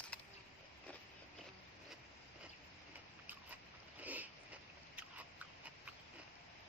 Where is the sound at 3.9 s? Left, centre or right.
Centre.